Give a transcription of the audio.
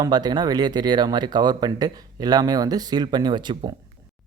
பார்த்தீங்கன்னா வெளியே தெரியிற மாதிரி கவர் பண்ணிட்டு எல்லாமே வந்து சீல் பண்ணி வச்சுப்போம்.